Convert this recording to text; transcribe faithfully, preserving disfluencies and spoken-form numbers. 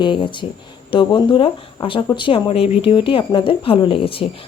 গেছে। তো বন্ধুরা, আশা করছি আমার এই ভিডিওটি আপনাদের ভালো লেগেছে।